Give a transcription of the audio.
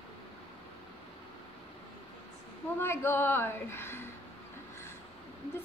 Oh my god. This